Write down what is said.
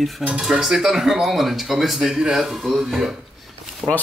Pior que isso aí tá normal, mano. A gente come isso daí direto, todo dia. Próximo.